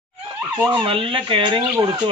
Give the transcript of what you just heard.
അപ്പോൾ നല്ല കെയറിങ് കൊടുത്ത്.